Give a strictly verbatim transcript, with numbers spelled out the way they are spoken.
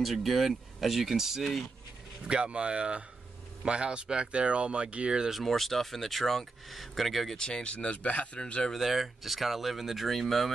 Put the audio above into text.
Things are good. As you can see, I've got my uh, my house back there, all my gear. There's more stuff in the trunk. I'm gonna go get changed in those bathrooms over there. Just kind of living the dream moment.